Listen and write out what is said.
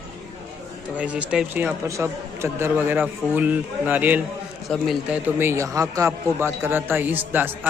तो गाइस इस टाइप से यहाँ पर सब चद्दर वगैरह, फूल, नारियल सब मिलता है। तो मैं यहाँ का आपको बात कर रहा था, इस